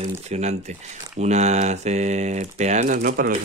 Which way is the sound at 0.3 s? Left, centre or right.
Right.